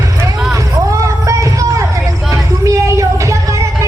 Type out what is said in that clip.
ओ आंबेडकर, तुम्ही हे योग्य करत.